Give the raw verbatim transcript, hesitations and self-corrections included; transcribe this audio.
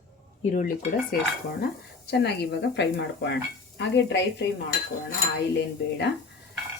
ಈರುಳ್ಳಿ ಕೂಡ ಸೇರಿಸ್ಕೊಳ್ಳೋಣ. ಚೆನ್ನಾಗಿ ಇವಾಗ ಫ್ರೈ ಮಾಡ್ಕೊಳ್ಳೋಣ. ಹಾಗೆ ಡ್ರೈ ಫ್ರೈ ಮಾಡ್ಕೊಳ್ಳೋಣ, ಆಯಿಲ್ ಏನು ಬೇಡ.